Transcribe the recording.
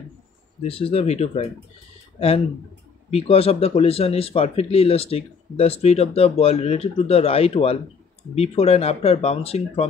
This is the V2 prime. And because of the collision is perfectly elastic, the speed of the ball relative to the right wall before and after bouncing from